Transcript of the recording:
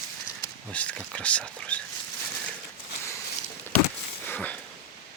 Ось така краса, друзі. Фу.